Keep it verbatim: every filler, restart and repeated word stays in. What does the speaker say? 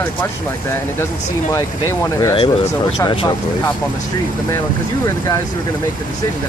A question like that, and it doesn't seem like they want to answer We were able to approach so we're trying to talk to the Metro Police. cop on the street, the man, because you were the guys who were going to make the decision.